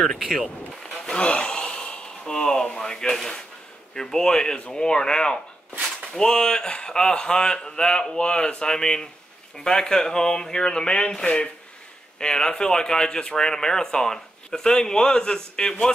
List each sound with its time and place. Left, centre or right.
0.0 s speech: centre
1.0 s gasp: centre
3.9 s speech: centre